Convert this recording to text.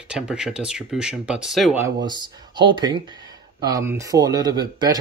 temperature distribution, but still I was hoping for a little bit better.